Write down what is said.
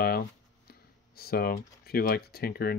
So if you like to tinker and